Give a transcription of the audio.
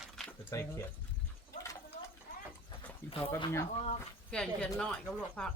ไปไต่เขียด กินข้าวกับอิหยัง แกงเขียดน้อยกับลวกผัก